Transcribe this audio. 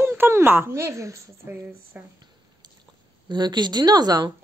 On tam ma? Nie wiem, co to jest za. Jakiś dinozaur.